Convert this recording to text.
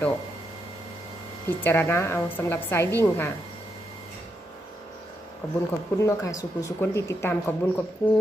ดอก พิจารณาเอาสำหรับสายวิ่งค่ะ ขอบบุญขอบคุณเนาะค่ะ สุผู้สุคนที่ติดตาม ขอบบุญขอบคุ